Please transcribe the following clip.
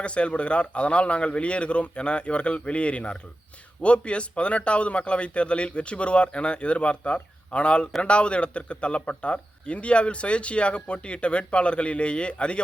செயல்படுகிறார், அதனால் நாங்கள் வெளியேறுகிறோம் என இவர்கள் வெளியேறினார்கள். ஓபிஎஸ் 18வது மக்களவைத் தேர்தலில் வெற்றி பெறுவார் என எதிர்பார்த்தார். ஆனால் இரண்டாவது இடத்திற்கு தள்ளப்பட்டார். இந்தியாவில் சுயேட்சையாக போட்டியிட்ட வேட்பாளர்களிலேயே அதிக